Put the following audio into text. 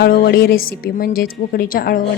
अळूवडी recipe म्हणजेच उकडीच्या अळूवड्या.